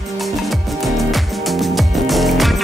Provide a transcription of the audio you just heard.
(no speech)